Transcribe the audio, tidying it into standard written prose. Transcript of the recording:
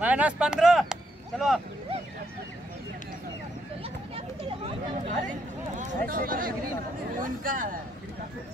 -15। चलो। उनका।